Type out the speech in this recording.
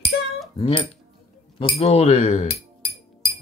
Nie. No z góry.